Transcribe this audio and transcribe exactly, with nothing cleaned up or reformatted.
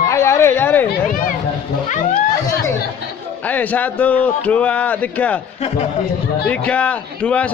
Ayo, Ari, Ari, Ari. Ayo, satu, dua, tiga. Tiga, dua.